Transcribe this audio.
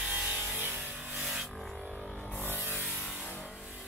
(no speech)